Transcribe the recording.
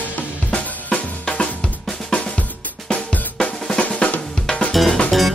(no speech)